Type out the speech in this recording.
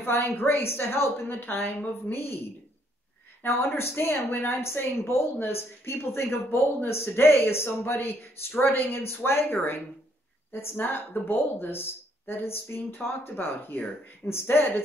Find grace to help in the time of need. Now understand, when I'm saying boldness, people think of boldness today as somebody strutting and swaggering. That's not the boldness that is being talked about here. Instead,